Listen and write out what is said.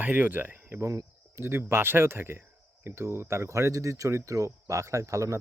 বাইরেও যায় এবং যদি বাসায়ও থাকে, কিন্তু তার ঘরে যদি চরিত্র বা আখলাক ভালো না।